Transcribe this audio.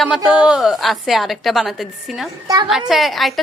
জামা তো আছে, আরেকটা বানাতে দিচ্ছি না। আচ্ছা, আরেকটা।